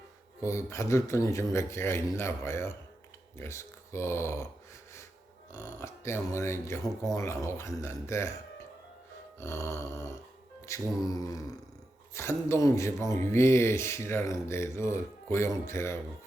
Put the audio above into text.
그 받을 돈이 좀 몇 개가 있나 봐요. 그래서 그거 때문에 이제 홍콩을 넘어갔는데 지금 산동지방 위해시라는 데도 고영태라고.